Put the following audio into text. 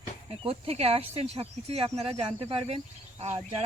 কোত্থেকে আসছেন, সব কিছুই আপনারা জানতে পারবেন। আর যারা